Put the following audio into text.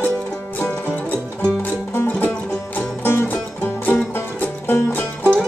(no speech)